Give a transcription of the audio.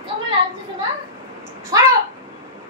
কেমন লাগছে শোনা? সরো।